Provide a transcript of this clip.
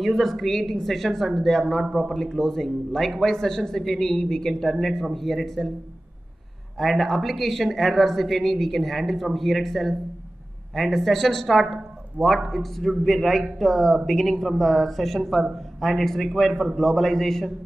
Users creating sessions and they are not properly closing. Likewise, sessions if any, we can terminate from here itself. And application errors if any, we can handle from here itself. And session start, what it should be right beginning from the session for, and it's required for globalization.